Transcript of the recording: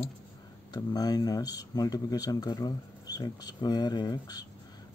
तो minus multiplication कर लो sec square x.